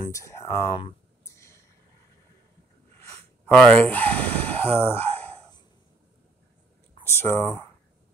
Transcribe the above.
All right. So.